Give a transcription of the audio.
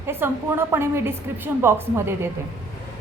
हे संपूर्णपणे मी डिस्क्रिप्शन बॉक्समध्ये देते.